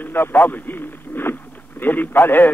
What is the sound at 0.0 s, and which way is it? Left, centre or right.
Radio, left.